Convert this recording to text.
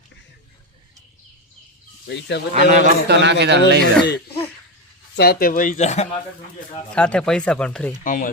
પૈસા. આનો એક હપ્તો નાખી દો ને લઈ જાઓ. સાથે પૈસા. સાથે પૈસા પણ ફ્રી. આમાં.